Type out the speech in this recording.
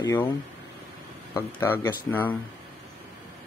Yung pagtagas ng.